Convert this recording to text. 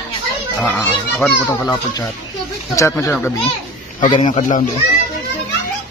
Ako na po itong pala pag-chat. Chat mo siya gabi. O galing ang kadlawon di.